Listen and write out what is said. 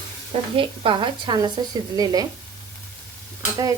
तर हे पहा, छान असं शिजलेलं आहे. आता.